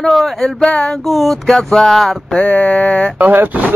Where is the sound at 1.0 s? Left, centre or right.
Centre.